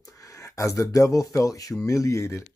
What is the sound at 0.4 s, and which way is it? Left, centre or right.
Speech, left.